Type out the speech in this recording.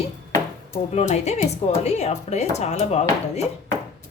పోపులోనైతే వేసుకోవాలి, అప్పుడే చాలా బాగుంటుంది.